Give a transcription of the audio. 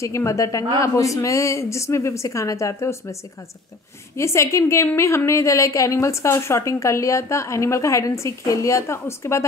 की mother tongue है, आप उसमें जिसमें भी सिखाना चाहते हो उसमें सिखा सकते हो। ये सेकंड गेम में हमने लाइक एनिमल्स का शॉर्टिंग कर लिया था, एनिमल का hide and seek खेल लिया था। उसके बाद।